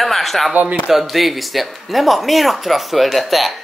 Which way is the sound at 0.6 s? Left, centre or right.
Right.